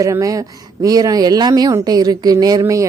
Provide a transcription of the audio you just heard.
திறமை, வீரம் எல்லாமே உன்கிட்ட இருக்கு, நேர்மை.